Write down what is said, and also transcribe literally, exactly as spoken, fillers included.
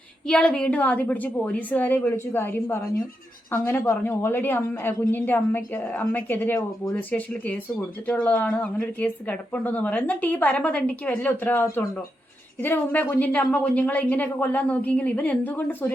ഇയാൾ വീണ്ടും ആദ്യം പിടിച്ച് പോലീസുകാരെ വിളിച്ചു കാര്യം പറഞ്ഞു. അങ്ങനെ പറഞ്ഞു, ഓൾറെഡി അമ്മ കുഞ്ഞിന്റെ അമ്മയ്ക്ക് അമ്മയ്ക്കെതിരെ പോലീസ് സ്റ്റേഷനിൽ കേസ് കൊടുത്തിട്ടുള്ളതാണ്, അങ്ങനെ ഒരു കേസ് കിടപ്പുണ്ടെന്ന് പറയും. എന്നിട്ട് ഈ പരമതണ്ടിക്ക് വല്ല ഉത്തരവാദിത്വമുണ്ടോ? ഇതിനു മുമ്പേ കുഞ്ഞിന്റെ അമ്മ കുഞ്ഞുങ്ങളെ ഇങ്ങനെയൊക്കെ കൊല്ലാൻ നോക്കിയെങ്കിൽ ഇവൻ എന്തുകൊണ്ട് സുരക്ഷിതനാണ്?